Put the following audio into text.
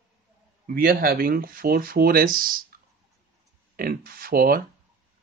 We are having 4 4s and 4.